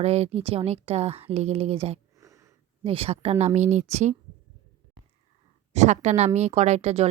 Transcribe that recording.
কড়াইয়ের নিচে অনেকটা লেগে লেগে যায়। এই শাকটা নামিয়ে নিচ্ছি। শাকটা নামিয়ে কড়াইটা জলে।